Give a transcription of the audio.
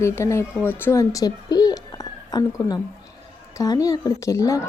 Return అయిపోవచ్చు అని చెప్పి అనుకున్నాం. కానీ అక్కడికి వెళ్ళాక.